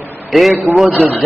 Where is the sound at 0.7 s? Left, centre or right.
Centre.